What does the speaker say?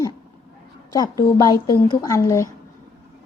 จับดูใบตึงทุกอันเลย